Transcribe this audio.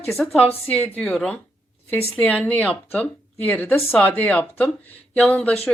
Herkese tavsiye ediyorum. Fesleğenli yaptım. Diğeri de sade yaptım. Yanında şöyle.